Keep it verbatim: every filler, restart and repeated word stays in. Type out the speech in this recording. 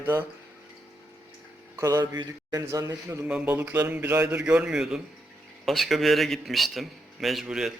Bu kadar büyüdüklerini zannetmiyordum. Ben balıklarımı bir aydır görmüyordum. Başka bir yere gitmiştim mecburiyet.